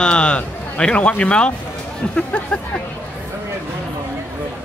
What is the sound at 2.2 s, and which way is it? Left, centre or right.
Speech, centre.